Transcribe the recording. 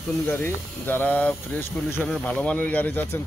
নতুন গাড়ি, যারা ফ্রেশ কন্ডিশনের ভালো মানের গাড়ি চাচ্ছেন।